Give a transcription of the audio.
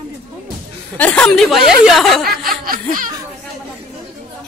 राम्री भयो यो।